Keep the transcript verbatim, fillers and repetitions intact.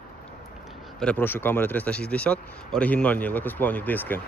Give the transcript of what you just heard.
Перепрошую, камери триста шістдесят, оригінальні легкосплавні диски.